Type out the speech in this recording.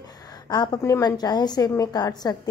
आप अपने मनचाहे शेप में काट सकते।